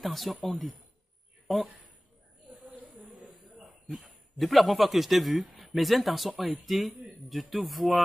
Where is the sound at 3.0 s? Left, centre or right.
Right.